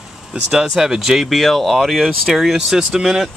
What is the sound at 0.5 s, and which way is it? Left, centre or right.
Speech, centre.